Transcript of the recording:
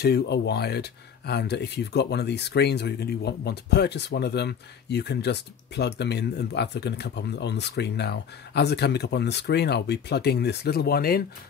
Two are wired, and if you've got one of these screens or you're going to want to purchase one of them, you can just plug them in as they're going to come up on the screen now. As they're coming up on the screen, I'll be plugging this little one in.